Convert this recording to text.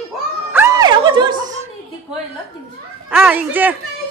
ཡག་པོ་བྱུང་། ཡིན་ཅེ།